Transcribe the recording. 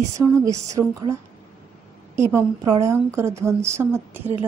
ଭୀଷଣ ବିଶୃଙ୍ଖଳା ଏବଂ ପ୍ରଳୟଙ୍କର ଧ୍ୱଂସ ମଧ୍ୟରେ।